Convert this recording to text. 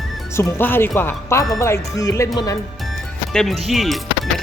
ซุมบ้าดีกว่า ป้าทำอะไรคือเล่นเมื่อนั้น เต็มที่นะ